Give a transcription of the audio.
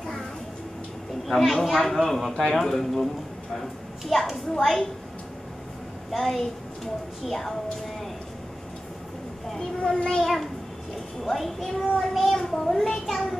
Cầm nó ăn thôi, cay lắm. 1,5 triệu. Đây, 1 triệu này. Đi mua nem. 1,5 triệu. Đi mua nem 40 trăm.